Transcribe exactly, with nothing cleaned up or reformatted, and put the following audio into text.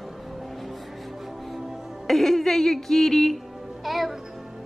Is that your kitty? Um.